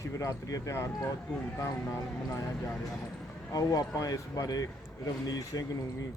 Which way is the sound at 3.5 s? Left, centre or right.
Left.